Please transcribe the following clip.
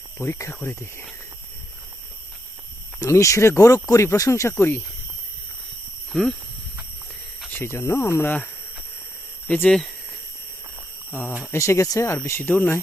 পরীক্ষা করে দেখে। আমি ঈশ্বরের গৌরব করি, প্রশংসা করি। সেই জন্য আমরা এই যে এসে গেছে, আর বেশি দূর নয়।